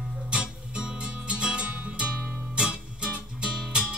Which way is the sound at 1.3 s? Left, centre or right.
Right.